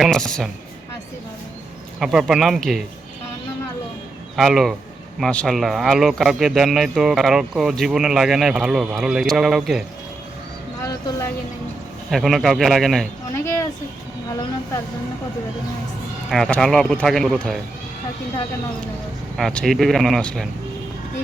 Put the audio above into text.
কেমন আছেন? আছি ভালো। আপনার নাম কি? আমার নাম আলো। আলো, মাশাল্লাহ। আলো কাউকে দেন নাই তো, কারো জীবনে লাগে নাই ভালো? ভালো লেগে কাউকে? ভালো তো লাগে নাই। এখনো কাউকে লাগে নাই? অনেকেই আছে ভালো না, তার জন্য প্রতিবেদনে আছে। আচ্ছা, আলো আপু থাকেন কোথায়? থাকি ঢাকা নবীনগর। আচ্ছা, ইউটিউবে কেমন আসলেন?